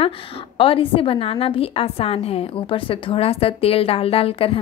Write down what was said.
और इसे बनाना भी आसान है। ऊपर से थोड़ा सा तेल डाल डाल कर।